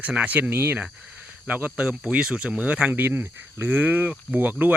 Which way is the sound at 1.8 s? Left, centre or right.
Centre.